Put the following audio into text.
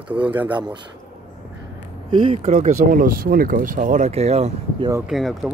Donde andamos. Y creo que somos los únicos ahora que llegaron. Yo aquí en October.